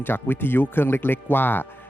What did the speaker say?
จากวิทยุเครื่องเล็กๆว่า